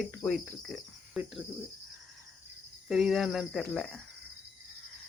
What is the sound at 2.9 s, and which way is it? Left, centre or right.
Cricket, centre.